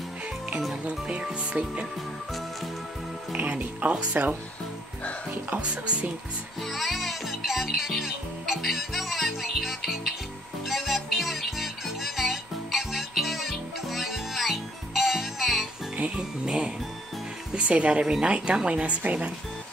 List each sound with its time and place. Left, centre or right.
0.8 s speech: right
3.3 s speech: right
6.6 s speech: centre
10.7 s music: centre
16.0 s speech: centre